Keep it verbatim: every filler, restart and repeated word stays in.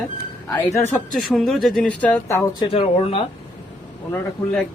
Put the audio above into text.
আর এটার সবচেয়ে সুন্দর যে জিনিসটা তা হচ্ছে এটার ওড়না। ওড়নাটা খুললে।